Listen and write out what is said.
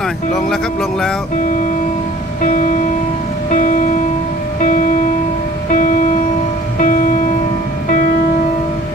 น่อยลงแล้วครับลงแล้ว